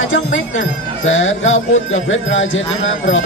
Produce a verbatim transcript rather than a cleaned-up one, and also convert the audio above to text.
ช่องเม็กนะ แสนข้าวปุ้นกับเพชรราเชนใช่ไหมรอ